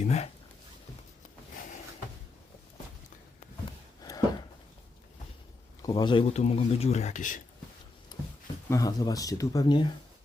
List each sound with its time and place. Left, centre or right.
0.0 s speech: left
4.0 s a sound: centre
5.8 s speech: centre
8.7 s speech: centre